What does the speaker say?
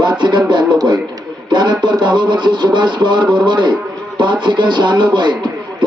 5 second 92 point. त्यानंतर दहावं बक्षीस Subhash Pawar बोरवणे, 5 second 96 point.